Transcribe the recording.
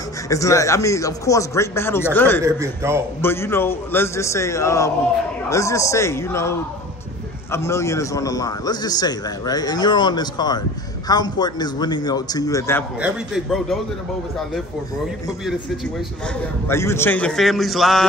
It's not. I mean, of course, great battle's good. There be a dog. But you know, let's just say, you know, a million is on the line. Let's just say that, right? And you're on this card. How important is winning to you at that point? Everything, bro. Those are the moments I live for, bro. You put me in a situation like that, bro. Like you would change your family's lives.